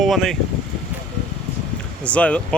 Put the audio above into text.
За.